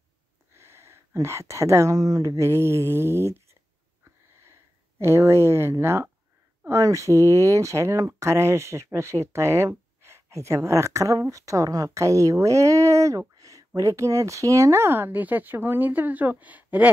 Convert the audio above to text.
نحط حداهم البريد. ايوا لا ونمشي نشعل المقراش باش يطيب، حيت دابا راه قرب الفطور ما بقى لي والو. ولكن هادشي أنا اللي تتشوفوني درتو راه.